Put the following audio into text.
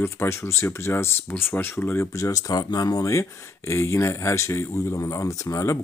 Yurt başvurusu yapacağız, burs başvuruları yapacağız, taahhütname onayı. Yine her şey uygulamalı anlatımlarla bu.